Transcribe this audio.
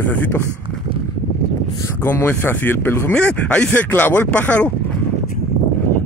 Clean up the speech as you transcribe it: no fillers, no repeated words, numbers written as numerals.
Pececitos. ¿Cómo es así el peluso? Miren, ahí se clavó el pájaro.